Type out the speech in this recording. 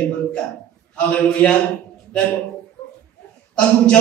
Berkat. Haleluya. Dan tanggungjawab.